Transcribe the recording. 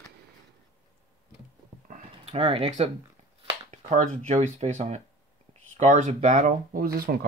Alright, next up, cards with Joey's face on it. Scars of Battle. What was this one called?